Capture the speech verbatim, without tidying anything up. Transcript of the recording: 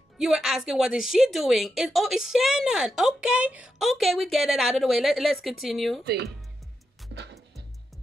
You were asking, what is she doing? It, oh, it's Shannon. Okay, okay, we get it out of the way. Let, let's continue. See.